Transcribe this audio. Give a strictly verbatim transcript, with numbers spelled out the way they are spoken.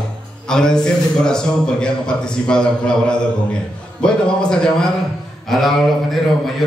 Agradecer de corazón porque han participado, han colaborado con él. Bueno, vamos a llamar al alojadero mayor.